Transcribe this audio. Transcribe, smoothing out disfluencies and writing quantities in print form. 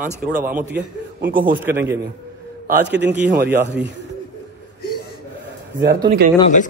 5 करोड़ आवाम होती है, उनको होस्ट करने गए हुए हैं। आज के दिन की हमारी आखिरी ज़ियारत तो नहीं कहेंगे ना गाइस।